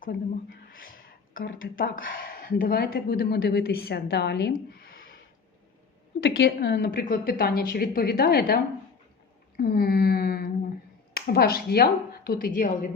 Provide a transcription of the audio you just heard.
Кладемо карти. Так, давайте будемо дивитися далі. Ну, таке, наприклад, питання, чи відповідає, да, ваш ідеал, тут ідеал від.